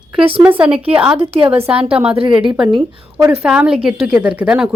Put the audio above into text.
Christmas அன்னைக்கு ஆதித்யாவை Santa மாதிரி ready பண்ணி ஒரு ஃபேமிலி கெட் டுகெதருக்கு தான் நான்.